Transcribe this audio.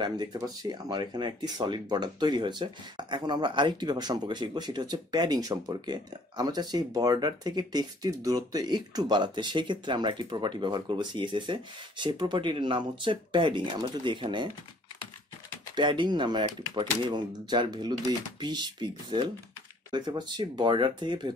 আমি দেখতে পাচ্ছি আমার এখানে একটি সলিড বর্ডার তৈরি হয়েছে। এখন আমরা আরেকটি ব্যাপার সম্পর্কে শিখবো, সেটা হচ্ছে প্যাডিং সম্পর্কে। আমরা চাচ্ছি এই বর্ডার থেকে টেক্সটটির দূরত্ব একটু বাড়াতে, সেই ক্ষেত্রে আমরা একটি প্রপার্টি ব্যবহার করবো সিএসএস এ। সেই প্রপার্টির নাম হচ্ছে প্যাডিং। আমরা যদি এখানে প্যাডিং নামের একটি প্রপার্টি নিই এবং যার ভ্যালু দিই 20 পিক্সেল, দেখতে পাচ্ছি বর্ডার থেকে